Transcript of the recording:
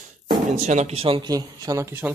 Więc siano kiszonki, siano kiszonki.